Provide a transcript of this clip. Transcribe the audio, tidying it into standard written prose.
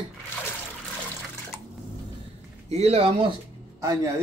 Y le vamos a añadir.